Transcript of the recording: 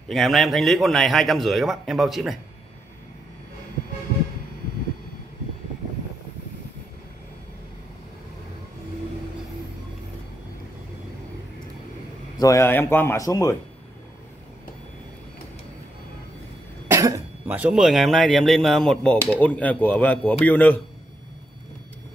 Thì ngày hôm nay em thanh lý con này 250 các bác, em bao ship này. Rồi em qua mã số 10. Mã số 10 ngày hôm nay thì em lên một bộ của Pioneer.